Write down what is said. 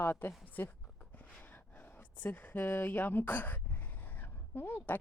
В цих ямках. Ну, так.